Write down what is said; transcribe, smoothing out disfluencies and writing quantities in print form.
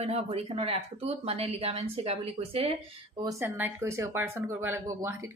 নহয়, ভৰিখনৰ আঁঠুটোত মানে লিগামেণ্ট ছিগা বুলি কৈছে। চেন্নাইত কৈছে অপাৰেশ্যন কৰিব লাগিব, গুৱাহাটীত।